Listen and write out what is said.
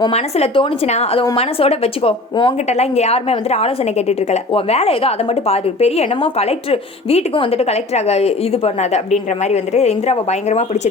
உன் மனசுல தோணுச்சுன்னா அதை உன் மனசோட வச்சுக்கோ. உன்கிட்டலாம் இங்கே யாருமே வந்துட்டு ஆலோசனை கேட்டுட்டு இருக்கல. உன் வேலை ஏதோ அதை மட்டும் பாரு. பெரிய என்னமோ கலெக்டர் வீட்டுக்கும் வந்துட்டு கலெக்டராக இது பண்ணாத அப்படின்ற மாதிரி வந்துட்டு இந்திராவை பயங்கரமாக பிடிச்சி.